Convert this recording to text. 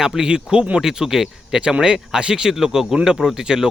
आपली ही खूप मोठी चूक आहे. त्याच्यामुळे अशिक्षित लोक, गुंड प्रवृत्तीचे लोक.